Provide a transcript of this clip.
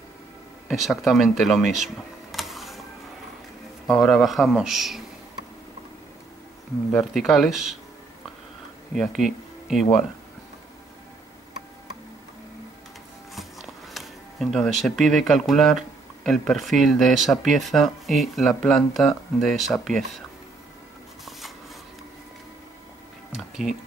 Exactamente lo mismo. Ahora bajamos verticales y aquí igual. Entonces se pide calcular el perfil de esa pieza y la planta de esa pieza. Aquí.